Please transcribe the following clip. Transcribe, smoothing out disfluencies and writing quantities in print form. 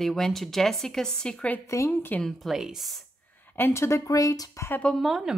They went to Jessica's secret thinking place and to the Great Pebble Monument.